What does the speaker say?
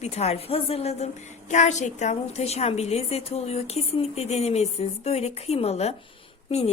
Bir tarif hazırladım. Gerçekten muhteşem bir lezzet oluyor. Kesinlikle denemelisiniz. Böyle kıymalı mini.